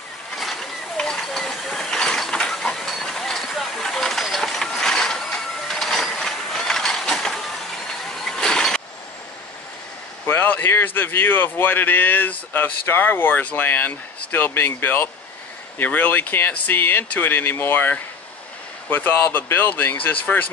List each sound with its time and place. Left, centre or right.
0.4 s a sound: centre
0.9 s mechanisms: centre
8.0 s vehicle: centre
10.2 s speech: left